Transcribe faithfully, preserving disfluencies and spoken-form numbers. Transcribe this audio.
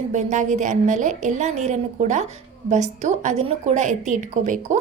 ಬೆಂದಾಗಿದೆ ಅಂದಮೇಲೆ ಎಲ್ಲ ನೀರನ್ನು ಕೂಡ ಬಸ್ದು ಅದನ್ನು ಕೂಡ ಎತ್ತಿ ಇಟ್ಕೋಬೇಕು.